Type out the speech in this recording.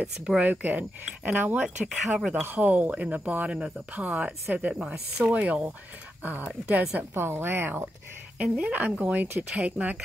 It's broken, and I want to cover the hole in the bottom of the pot so that my soil doesn't fall out. And then I'm going to take my